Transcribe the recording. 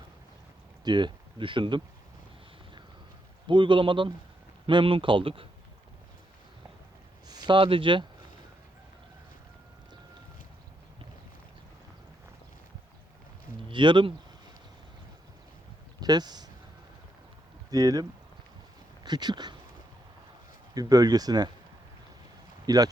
diye düşündüm. Bu uygulamadan memnun kaldık. Sadece yarım kez diyelim küçük bir bölgesine ilaç.